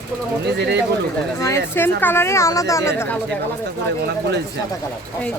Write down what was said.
উনি যেটাই বলুক, উনি যে মানে সেম কালারে আলাদা আলাদা। সেই ব্যবস্থা করে ওনাকে বলে দিচ্ছেন। এই।